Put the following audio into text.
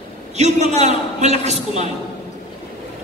Yung mga malakas kumain.